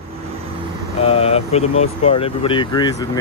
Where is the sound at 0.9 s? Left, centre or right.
Centre.